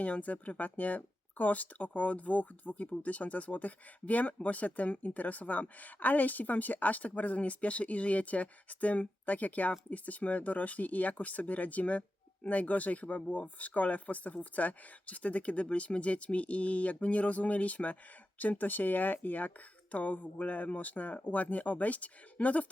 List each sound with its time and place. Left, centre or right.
0.0 s speech: left